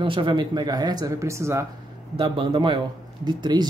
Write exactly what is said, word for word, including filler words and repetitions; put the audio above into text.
Um chaveamento megahertz, vai precisar da banda maior de três.